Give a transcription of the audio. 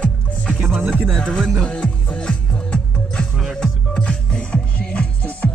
I kept on looking at the window.